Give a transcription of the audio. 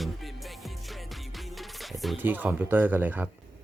ไปดูที่คอมพิวเตอร์กันเลยครับ